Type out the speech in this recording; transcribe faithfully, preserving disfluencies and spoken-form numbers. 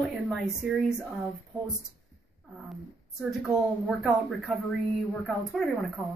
In my series of post um, surgical workout recovery workouts, whatever you want to call them.